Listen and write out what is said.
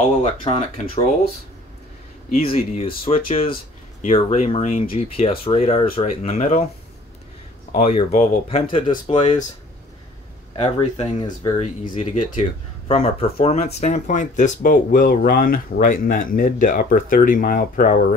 All electronic controls, easy to use switches, your Raymarine GPS radars right in the middle, all your Volvo Penta displays, everything is very easy to get to. From a performance standpoint, this boat will run right in that mid to upper 30 mile per hour.